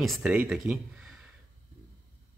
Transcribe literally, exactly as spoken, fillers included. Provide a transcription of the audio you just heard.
Estreita aqui.